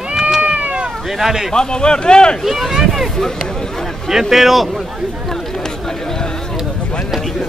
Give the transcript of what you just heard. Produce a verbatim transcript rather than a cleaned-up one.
Bien, Ale. ¡Vamos, verde! Bien, Tero.